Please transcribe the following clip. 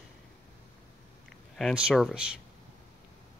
And service.